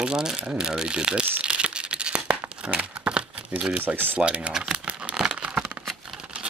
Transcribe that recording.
On it? I didn't know they did this. Huh. These are just like sliding off.